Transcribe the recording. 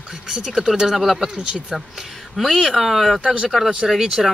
К сети, которая должна была подключиться. Мы также Карла вчера вечером.